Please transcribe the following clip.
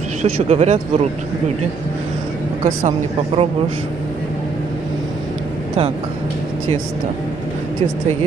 Все, что говорят, врут люди. Пока сам не попробуешь. Так, тесто. Тесто есть.